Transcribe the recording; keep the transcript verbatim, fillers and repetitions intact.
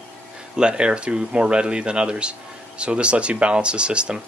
let air through more readily than others. So this lets you balance the system.